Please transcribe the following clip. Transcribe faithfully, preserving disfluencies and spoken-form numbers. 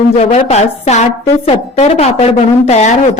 जवळपास साठ ते सत्तर पापड बनवून तयार होतात.